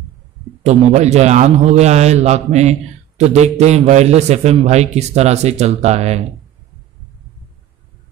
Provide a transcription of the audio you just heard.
तो मोबाइल जो है ऑन हो गया है लॉक में। तो देखते हैं वायरलेस FM भाई किस तरह से चलता है।